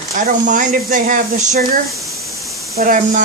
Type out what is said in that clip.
I don't mind if they have the sugar, but I'm not.